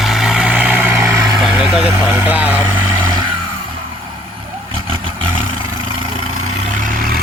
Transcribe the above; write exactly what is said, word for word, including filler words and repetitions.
ฝั่งนี้ก็จะถอนกล้าครับ